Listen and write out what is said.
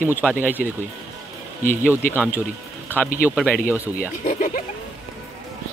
मुझ पाते हैं गाइस, ये देखो ये होती है काम चोरी, खा पी के ऊपर बैठ गया बस हो गया।